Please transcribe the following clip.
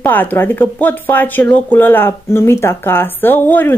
4, adică pot face locul ăla numit acasă, oriunde.